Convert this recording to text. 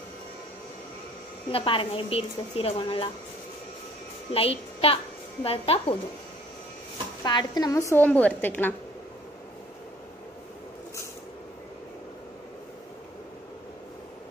இங்கே பாருங்கள் எப்படி இருக்குது சீரகம், நல்லா லைட்டாக வறுத்தா போதும். இப்போ அடுத்து நம்ம சோம்பு வறுத்துக்கலாம்.